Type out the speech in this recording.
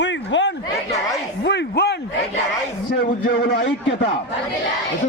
We want. We want. ఉద్యోగుల ఐక్యత.